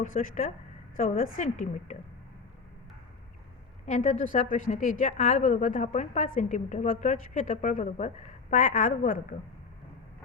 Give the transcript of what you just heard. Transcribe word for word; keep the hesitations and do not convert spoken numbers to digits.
चौसष्ट चौरस सेंटीमीटर. यानंतर दुसरा प्रश्न, त्रिज्या आर बरोबर दहा पॉईंट पाच सेंटीमीटर, वर्तुळाचे क्षेत्रफळ बरोबर पाय आर वर्ग.